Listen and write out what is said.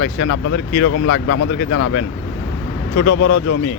Collection আপনাদের কীরকম লাগবে আমাদেরকে জানাবেন। ছোট বড় জমি।